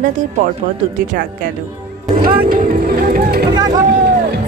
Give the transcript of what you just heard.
ওনাদের পরপর দুটি ট্রাক গেল।